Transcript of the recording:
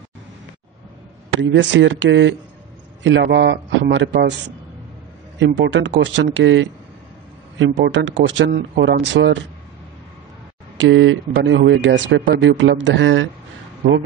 Previous year के अलावा हमारे पास इम्पोर्टेंट क्वेश्चन और आंसर के बने हुए गैस पेपर भी उपलब्ध हैं, वो।